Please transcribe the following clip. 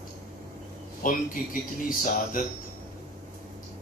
उनकी कितनी सआदत।